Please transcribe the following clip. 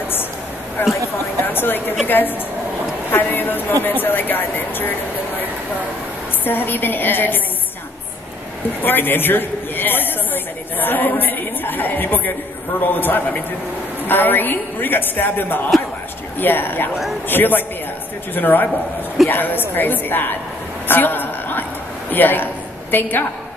Are like falling down. So like, have you guys had any of those moments that like gotten injured and been like, well? So have you been injured doing stunts? You've been injured? Yes. So many times. So many times. People get hurt all the time. I mean, Marie got stabbed in the eye last year. Yeah. Yeah. She had like 10 stitches in her eyeball last year. Yeah, it was crazy. It was bad. She almost went blind. Yeah. Like, thank God.